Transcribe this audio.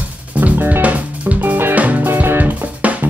(no speech)